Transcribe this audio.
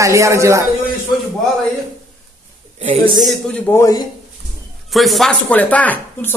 Galera de lá. Show de bola aí. É isso. Tudo de bom aí. Foi fácil coletar? Tudo.